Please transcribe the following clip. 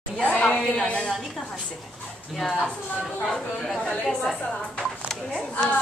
या आपके नाना नानी कहाँ से हैं या कैसा है, ठीक है?